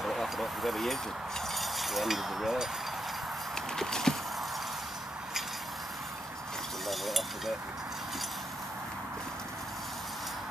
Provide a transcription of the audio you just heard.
I don't think I've ever used the end of the rake. Just to level it off a bit.